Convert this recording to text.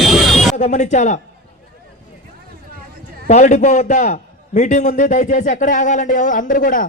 గమనించాలా, పాల డిపో వద్ద మీటింగ్ ఉంది, దయచేసి అక్కడే ఆగాలండి అందరూ కూడా.